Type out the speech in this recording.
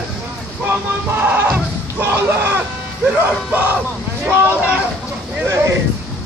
Call my mom! Call her! Get her mom! Call her! Please!